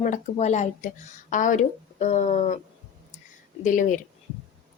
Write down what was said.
മടക്ക് പോലെ ആയിട്ട് ആ ഒരു ഇതിൽ വരും.